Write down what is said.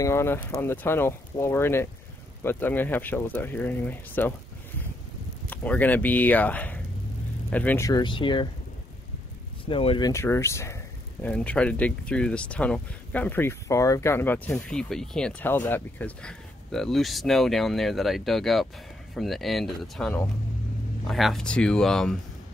On the tunnel while we're in it, but I'm gonna have shovels out here anyway. So we're gonna be adventurers here, snow adventurers, and try to dig through this tunnel. I've gotten pretty far. I've gotten about 10 feet, but you can't tell that because the loose snow down there that I dug up from the end of the tunnel, I have to